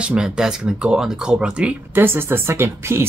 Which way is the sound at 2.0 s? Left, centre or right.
Right.